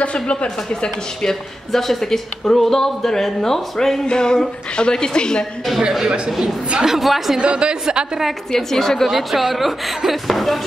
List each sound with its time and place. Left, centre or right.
0.0 s a woman's voice: left
1.2 s a woman's voice: centre
5.8 s speech: centre
6.8 s speech: centre
7.3 s speech: right
8.5 s speech: centre
9.1 s speech: centre